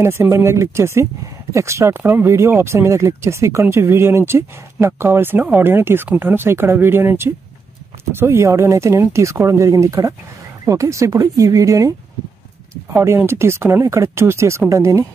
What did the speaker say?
Symbol మీద click చేసి extract from video option మీద క్లిక్ చేసి ఇక్కడ నుంచి వీడియో నుంచి నాకు కావాల్సిన ఆడియోని తీసుకుంటాను. సో ఇక్కడ వీడియో నుంచి సో ఈ ఆడియోని అయితే నేను తీసుకోవడం జరిగింది ఇక్కడ. ఓకే, సో ఇప్పుడు ఈ వీడియోని ఆడియో నుంచి తీసుకున్నాను. ఇక్కడ చూస్ చేసుకుంటాను దీన్ని.